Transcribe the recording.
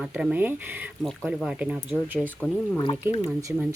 మాత్రమే మొక్కలు వాటిని అబ్జర్వ్ చేసుకుని మనకి మంచి మంచి.